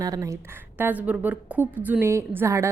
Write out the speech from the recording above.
नाहीत. त्याचबरोबर खूप जुने झाडं.